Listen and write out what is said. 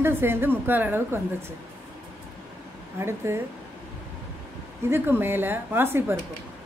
ரெண்டும் சேர்ந்து முக்கால் அளவுக்கு வந்துச்சு. அடுத்து இதுக்கு மேலே பாசிப்பருப்பு.